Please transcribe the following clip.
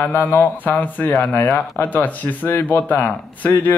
穴の散水穴や、あとは止水ボタン、水流